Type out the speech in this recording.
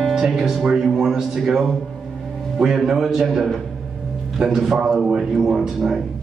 Take us where you want us to go. We have no agenda than to follow what you want tonight.